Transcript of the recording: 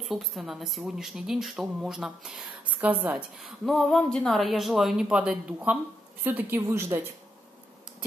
Собственно, на сегодняшний день что можно сказать. Ну а вам, Динара, я желаю не падать духом, все-таки выждать.